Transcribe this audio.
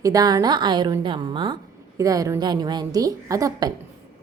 ഇതാണ് ഐറുവിന്റെ അമ്മ, ഇത് ഐറുവിന്റെ അനുവാൻറ്റി, അതപ്പൻ.